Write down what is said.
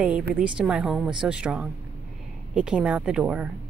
They released in my home was so strong. He came out the door.